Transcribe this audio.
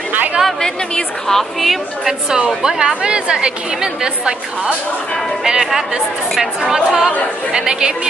I got Vietnamese coffee, and so what happened is that it came in this like cup, and it had this dispenser on top, and they gave me